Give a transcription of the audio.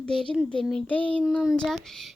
Derin Demir'de yayınlanacak.